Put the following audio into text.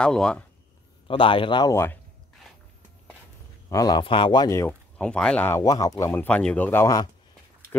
Luôn á, nó đài hết ráo luôn rồi. Đó là pha quá nhiều, không phải là hóa học là mình pha nhiều được đâu ha. Cứ.